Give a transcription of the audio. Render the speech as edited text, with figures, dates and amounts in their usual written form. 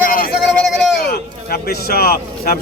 2600।